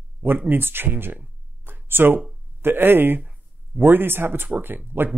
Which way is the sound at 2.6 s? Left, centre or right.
Right.